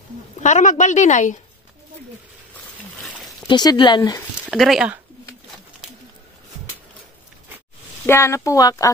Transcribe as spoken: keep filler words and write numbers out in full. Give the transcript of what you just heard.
Hara magbalde nay. Kasidlan. Agray ah. Diyan na puwak.